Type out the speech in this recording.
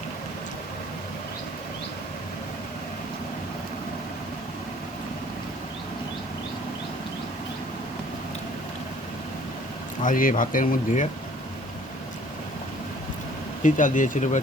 আজকে ভাতের মধ্যে তিতা দিয়েছিল।